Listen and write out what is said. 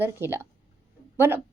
केला. वन.